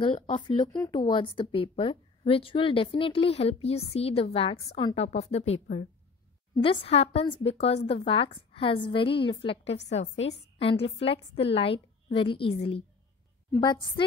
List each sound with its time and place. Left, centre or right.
0.0 s a woman's voice: left
0.7 s a woman's voice: centre